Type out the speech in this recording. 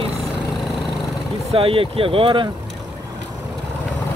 E sair aqui agora.